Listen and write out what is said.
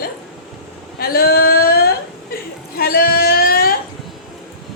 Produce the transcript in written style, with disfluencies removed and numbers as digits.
Hello hello.